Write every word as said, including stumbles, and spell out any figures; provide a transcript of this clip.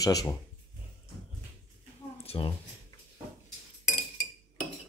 Przeszło. Co?